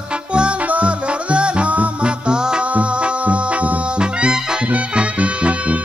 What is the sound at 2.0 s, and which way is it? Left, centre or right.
Music, right.